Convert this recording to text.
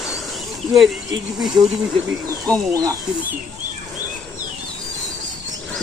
এই পয়সা ওই পয়সা কমো না 30।